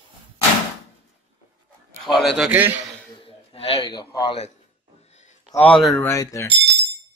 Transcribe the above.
Hold it, okay? There we go. Hold it. Hold it right there.